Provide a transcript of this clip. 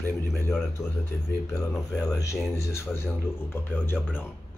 Prêmio de melhor ator da TV pela novela Gênesis, fazendo o papel de Abrão.